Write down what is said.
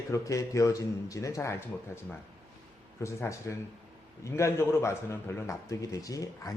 그렇게 되어진지는 잘 알지 못하지만 그것은 사실은 인간적으로 봐서는 별로 납득이 되지.